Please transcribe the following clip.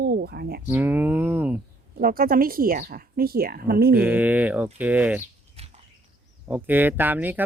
ค่ะเนี่ย อืม เราก็จะไม่เขี่ยค่ะ ไม่เขี่ยมันไม่มี โอเค โอเค ตามนี้ครับ